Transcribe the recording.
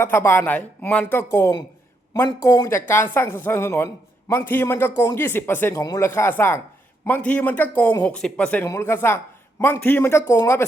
รัฐบาลไหน มันก็โกง มันโกงจากการสร้างถนน บางทีมันก็โกง 20%ของมูลค่าสร้าง บางทีมันก็โกง 60%ของมูลค่าสร้าง บางทีมันก็โกง